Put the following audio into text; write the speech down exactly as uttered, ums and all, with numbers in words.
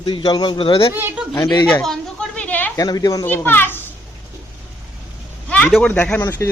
তুই জল ফলগুলো ধরে দে, তুই একটু আমি বেরিয়ে যাই। বন্ধ করবি রে? কেন ভিডিও বন্ধ করবো কেন? পাস? হ্যাঁ? ভিডিও করে দেখায় মানুষকে।